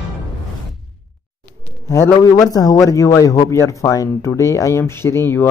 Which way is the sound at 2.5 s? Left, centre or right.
Centre.